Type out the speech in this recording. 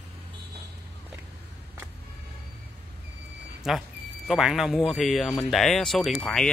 Rồi, có bạn nào mua thì mình để số điện thoại.